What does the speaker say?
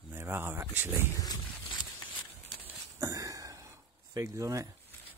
And there are actually figs on it.